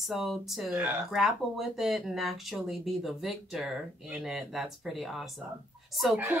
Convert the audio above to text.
So to grapple with it and actually be the victor in it, that's pretty awesome. So cool.